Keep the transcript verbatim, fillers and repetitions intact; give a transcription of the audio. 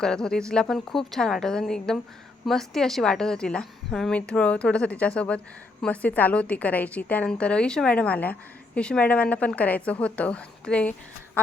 करत होती. तिला पण खूप छान वाटत होतं आणि एकदम मस्ती अशी वाटत होती तिला. म्हणून मी थोडं थोडंसं तिच्यासोबत मस्ती चालू होती करायची. त्यानंतर इशू मॅडम आल्या. इशू मॅडमांना पण करायचं होतं ते.